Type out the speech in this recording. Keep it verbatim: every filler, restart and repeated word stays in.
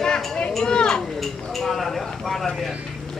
Ba lần nữa, ba lần liền.